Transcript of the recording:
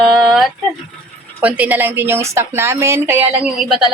Konti na lang din yung stock namin. Kaya lang yung iba talaga.